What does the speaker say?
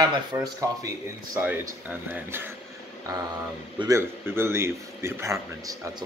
I have my first coffee inside, and then we will leave the apartment at some.